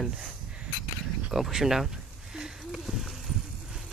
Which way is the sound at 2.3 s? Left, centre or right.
Centre.